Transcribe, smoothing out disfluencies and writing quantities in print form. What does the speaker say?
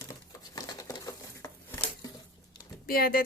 Bir adet